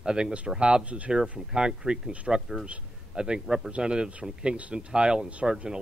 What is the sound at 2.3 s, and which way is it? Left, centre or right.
Speech, centre.